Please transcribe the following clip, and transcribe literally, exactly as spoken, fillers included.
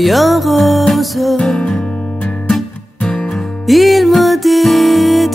En rose. Il m'a dit.